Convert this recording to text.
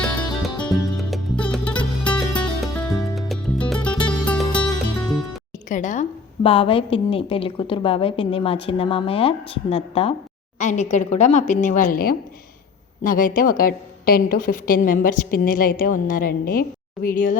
ఇక్కడ బాబాయ్ పిన్ని, పెళ్లి కూతురు బాబాయ్ పిన్ని, మా చిన్న మామయ్య చిన్నత్త. అండ్ ఇక్కడ కూడా మా పిన్ని వాళ్ళే. నాకైతే ఒక 10 to 15 members పిన్నిలు అయితే ఉన్నారండి. వీడియోలో.